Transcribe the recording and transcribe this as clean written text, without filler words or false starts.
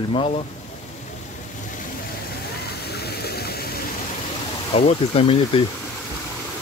Мало. А вот и знаменитый.